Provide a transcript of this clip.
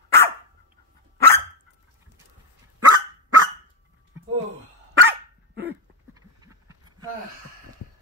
Oh.